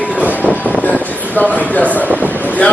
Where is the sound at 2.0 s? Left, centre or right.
Right.